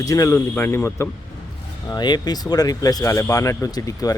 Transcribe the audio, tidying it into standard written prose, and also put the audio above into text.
Original ఉంది బండి మొత్తం. ఏ పీస్ కూడా రీప్లేస్ కాలే, బానట్ నుంచి డిక్కి వరకు.